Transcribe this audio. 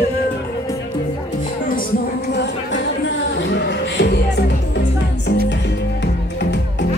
Но снова одна. Я.